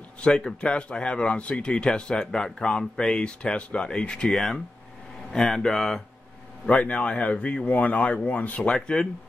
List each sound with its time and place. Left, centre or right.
0.2 s speech: centre
6.7 s speech: left